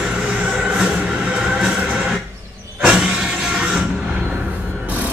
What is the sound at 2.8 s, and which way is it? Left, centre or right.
Music, centre.